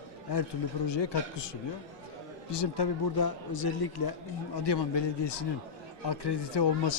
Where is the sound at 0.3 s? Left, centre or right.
Left.